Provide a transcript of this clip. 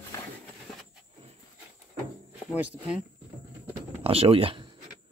Where's the pin? I'll show you.